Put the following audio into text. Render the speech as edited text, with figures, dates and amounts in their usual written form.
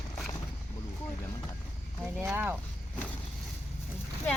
บ่รู้ไอ้แบบมันขัด ไปแล้ว